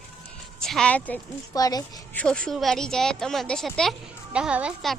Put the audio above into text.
ছায়াতে পরে শ্বশুর বাড়ি যায় তোমাদের সাথে দেখা হবে।